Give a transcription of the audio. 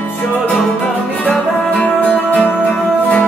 Solo una mirada.